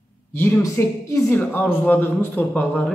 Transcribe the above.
28 il arzuladığımız torpaqları.